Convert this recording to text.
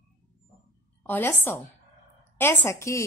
Olha só. Essa aqui.